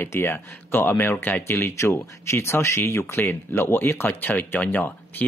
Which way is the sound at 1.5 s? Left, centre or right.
Left.